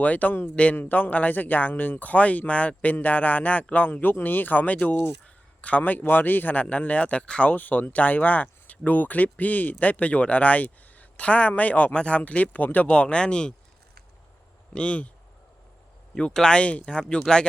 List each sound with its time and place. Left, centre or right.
0.0 s a man's voice: left
0.8 s a man's voice: left
5.8 s a man's voice: left
7.5 s a man's voice: left
12.9 s speech: left
14.8 s speech: left
16.1 s speech: centre